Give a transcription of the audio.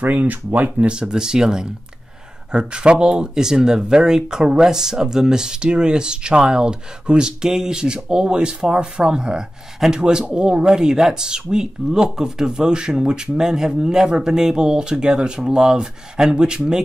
Strange whiteness of the ceiling. Her trouble is in the very caress of the mysterious child, whose gaze is always far from her, and who has already that sweet look of devotion which men have never been able altogether to love, and which makes.